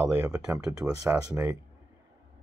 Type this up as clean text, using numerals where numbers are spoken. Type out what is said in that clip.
They have attempted to assassinate.